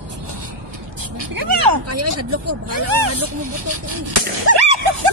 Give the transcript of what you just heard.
Sige na. Kaya ay hadlok ko. Bahala ko hadlok mo buto ko.